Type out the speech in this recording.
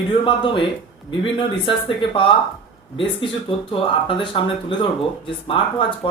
ভিডিওর মাধ্যমে বিভিন্ন রিসার্চ থেকে পাওয়া বেশ কিছু তথ্য আপনাদের সামনে তুলে ধরবো যে স্মার্ট ওয়াচ।